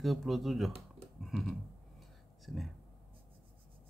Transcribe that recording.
37. Sini.